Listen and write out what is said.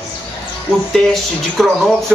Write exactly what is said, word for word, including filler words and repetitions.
O teste de Cronógrafo.